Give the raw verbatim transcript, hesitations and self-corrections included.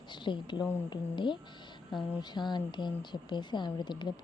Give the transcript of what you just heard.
స్ట్రీట్లో ఉంటుంది. ఉషా ఆంటీ అని చెప్పేసి ఆవిడ దగ్గర.